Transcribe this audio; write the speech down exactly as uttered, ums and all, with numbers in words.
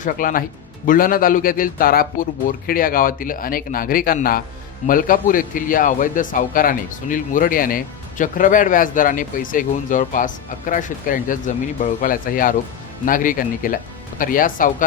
शकला नाही. बुलढाणा तालुक्यातील तारापूर बोरखेड या गावातील अनेक नागरिकांना मलकापूर येथील या अवैध सावकाराने सुनील मुरड याने चक्रव्याढ व्याजदराने पैसे घेऊन जवळपास अकरा शेतकऱ्यांच्या जमिनी बळकावल्याचाही आरोप नागरिकांनी केला. तर या सावकार.